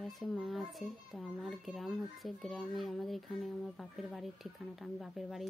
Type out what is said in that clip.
আছে মা আছে। তো আমার গ্রাম হচ্ছে, গ্রামে আমাদের এখানে আমার বাপের বাড়ির ঠিকানাটা, আমি বাপের বাড়ি।